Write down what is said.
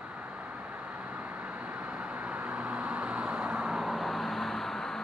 (no speech)